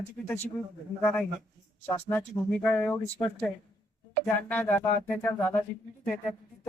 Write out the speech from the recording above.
बी तशी भूमिका नाही आहे. शासनाची भूमिका एवढी स्पष्ट आहे. जे अन्याय झाला, अत्याचार झाला, जे पीडित आहे त्या पीडित.